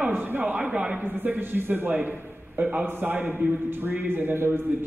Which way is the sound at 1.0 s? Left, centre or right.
Right.